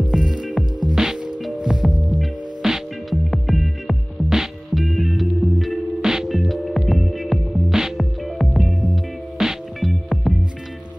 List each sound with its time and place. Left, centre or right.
0.1 s music: centre
1.9 s hum: right
2.1 s music: centre